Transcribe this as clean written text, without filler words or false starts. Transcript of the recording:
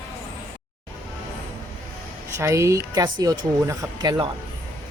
ใช้แก๊ส CO2 นะครับ แก๊สหลอด